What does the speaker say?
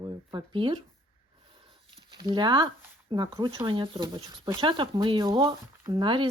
Папір для накручування трубочок. Спочатку ми його нарізаємо.